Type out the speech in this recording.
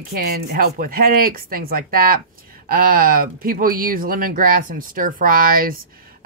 Can help with headaches, things like that. People use lemongrass in stir fries.